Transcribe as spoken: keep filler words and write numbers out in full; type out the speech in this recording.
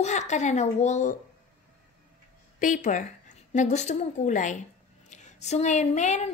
Kuha ka na na wallpaper na gusto mong kulay. So ngayon, meron